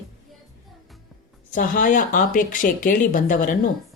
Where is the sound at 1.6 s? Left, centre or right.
Left.